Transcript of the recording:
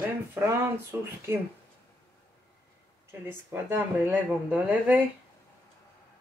Szwem francuskim. Czyli składamy lewą do lewej.